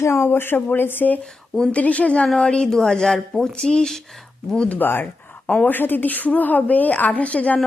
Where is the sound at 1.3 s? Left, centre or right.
Centre.